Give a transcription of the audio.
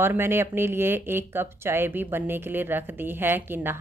और मैंने अपने लिए एक कप चाय भी बनने के लिए रख दी है कि नहा।